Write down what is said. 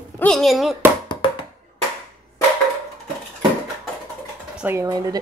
It's like I landed it.